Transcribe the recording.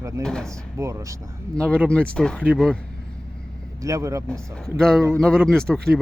Хранилось борошно. На виробництво хліба. Для виробництва. На виробництво хліба.